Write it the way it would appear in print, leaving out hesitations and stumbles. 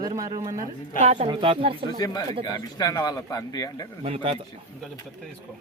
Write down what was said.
ఎవరు మారమన్నారు? నరసింహ విష్ణు వాళ్ళ తండ్రి అంటే మన తాత.